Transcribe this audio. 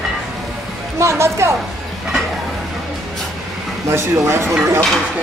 Come on, let's go. Now I see the last one, her elbows.